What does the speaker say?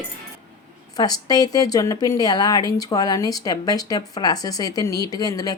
First అయితే జొన్నపిండి ఎలా ఆడించుకోవాలని step by step process అయితే నీట్గా ఇందులో.